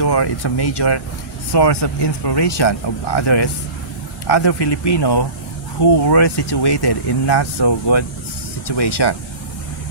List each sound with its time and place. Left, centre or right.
0.0 s speech: left